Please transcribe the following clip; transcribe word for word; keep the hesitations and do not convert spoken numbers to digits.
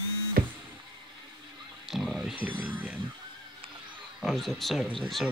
Oh, he hit me again. Oh, is that so? Is that so?